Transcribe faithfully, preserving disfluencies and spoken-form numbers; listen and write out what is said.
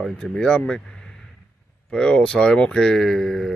Intimidarme, pero sabemos que.